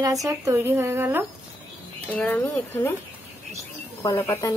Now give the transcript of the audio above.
আচার তৈরি হয়ে গেল। এবার আমি এখানে কলা পাতা।